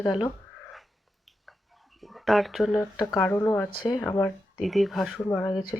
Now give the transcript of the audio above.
গেল। তার জন্য একটা কারণও আছে, আমার দিদির ভাসুর মারা গেছিল।